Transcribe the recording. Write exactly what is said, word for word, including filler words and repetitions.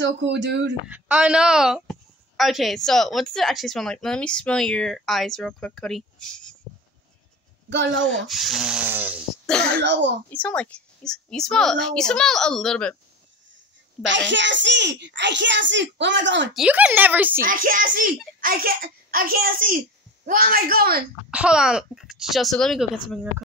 So cool, dude. I know. Okay, so what's it actually smell like? Let me smell your eyes real quick, Cody. Go lower. Go lower. You smell like you, you smell. You smell a little bit better. I can't see. I can't see. Where am I going? You can never see. I can't see. I can't. I can't see. Where am I going? Hold on, Joseph. Let me go get something real quick.